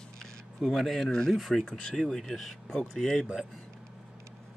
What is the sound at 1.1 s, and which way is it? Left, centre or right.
Speech, centre.